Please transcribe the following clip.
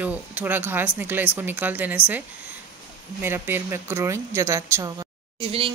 जो थोड़ा घास निकला इसको निकाल देने से मेरा पेड़ में ग्रोइंग ज़्यादा अच्छा होगा। इवनिंग।